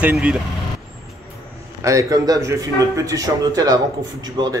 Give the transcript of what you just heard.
C'est une ville. Allez, comme d'hab, je filme notre petite chambre d'hôtel avant qu'on foute du bordel.